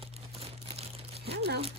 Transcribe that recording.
Hello.